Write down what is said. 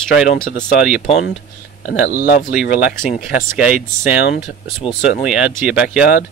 Straight onto the side of your pond, and that lovely relaxing cascade sound will certainly add to your backyard.